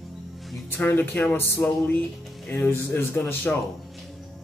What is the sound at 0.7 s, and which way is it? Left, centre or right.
Speech, left.